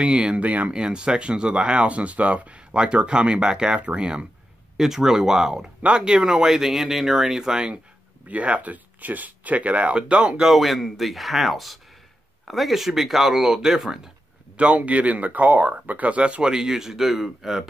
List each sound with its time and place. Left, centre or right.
0.0 s speech: right
0.4 s speech: right
0.7 s speech: right
4.7 s speech: centre
5.8 s speech: right
8.3 s speech: right
10.4 s speech: centre
14.6 s speech: right
16.4 s speech: centre